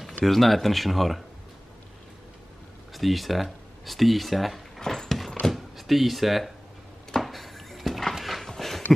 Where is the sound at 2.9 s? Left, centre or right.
Centre.